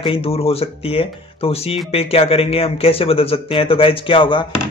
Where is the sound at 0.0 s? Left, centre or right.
Left.